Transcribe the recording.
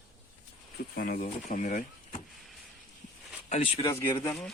Tut bana doğru kamerayı. Aliş biraz geriden al.